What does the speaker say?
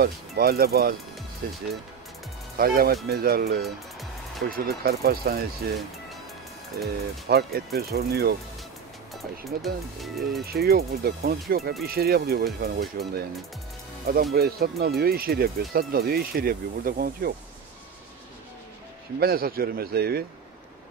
Validebağ sitesi, Karacaahmet Mezarlığı, Koşulu Kalp Hastanesi, park etme sorunu yok. Şimdi zaten şey yok burada, konut yok. Hep iş yeri yapılıyor başkanım Koşuyor'da yani. Adam burayı satın alıyor, iş yeri yapıyor. Satın alıyor, iş yeri yapıyor. Burada konut yok. Şimdi ben de satıyorum mesela evi.